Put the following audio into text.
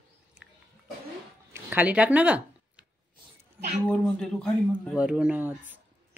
खाली टाक ना ग. तू वर म्हणते, तू खाली म्हणून. वरूनच.